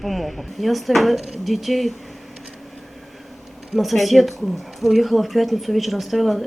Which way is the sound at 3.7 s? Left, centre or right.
Centre.